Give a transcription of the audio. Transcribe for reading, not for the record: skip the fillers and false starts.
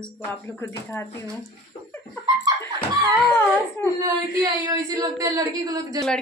उसको आप लोग को दिखाती हूँ। लड़की आई हो, इसे लगता है लड़की को लोग।